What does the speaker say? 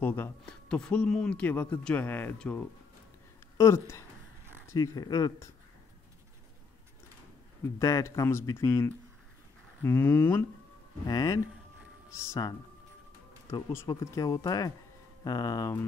होगा। तो full moon के वक्त जो है, जो अर्थ, ठीक है, earth that comes between moon and sun, तो उस वक्त क्या होता है?